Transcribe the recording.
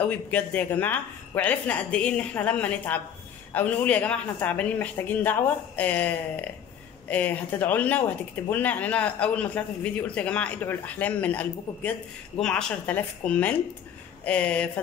قوي بجد يا جماعة. وعرفنا قد إيه ان إحنا لما نتعب أو نقول يا جماعة إحنا تعبانين محتاجين دعوه، هتدعوا لنا وهتكتبوا لنا. يعني أنا أول ما طلعت في الفيديو قلت يا جماعة ادعوا الأحلام من قلبكم بجد، جم 10,000 comment.